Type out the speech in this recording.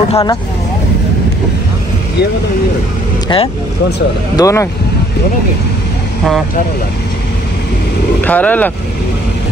उठाना ये वाला ये है कौन सा वाला? दोनों। दोनों के? हाँ। 18 लाख। 18 लाख।